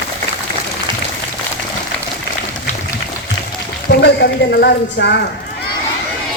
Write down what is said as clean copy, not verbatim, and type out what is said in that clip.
பொங்கல் கவிதை நல்லா இருந்துச்சா?